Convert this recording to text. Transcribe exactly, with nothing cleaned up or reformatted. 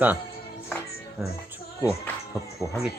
예, 춥고 덥고 하겠죠.